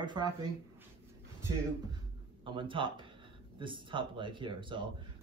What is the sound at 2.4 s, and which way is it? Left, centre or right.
A man's voice, centre.